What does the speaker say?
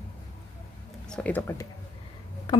So ఇదొకటి.